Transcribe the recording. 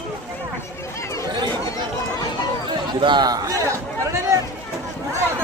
Kita.